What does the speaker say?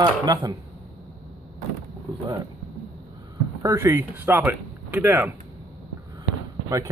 Nothing. What was that? Hershey, stop it. Get down. My